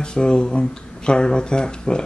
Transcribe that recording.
So I'm sorry about that, but.